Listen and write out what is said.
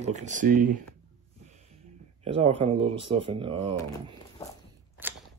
Look and see. There's all kind of little stuff in the